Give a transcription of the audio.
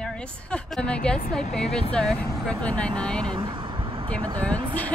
Series. I guess my favorites are Brooklyn Nine-Nine and Game of Thrones.